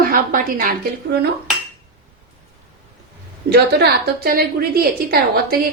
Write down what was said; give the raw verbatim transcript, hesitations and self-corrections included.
Half বাটি নারকেল কুড়োনো। যতটা আতপ চালের গুঁড়ি দিয়েছি তার অর্ধেক।